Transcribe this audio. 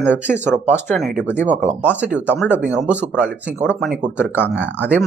இந்த வெப்சீரிஸோட positive negative பத்தி பார்க்கலாம். பாசிட்டிவ், தமிழ் டப்பிங் ரொம்ப சூப்பரா லிப்சிங் கூட பண்ணி கொடுத்துருக்காங்க. அதே